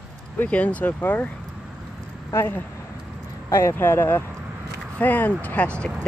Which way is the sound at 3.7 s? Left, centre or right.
Left.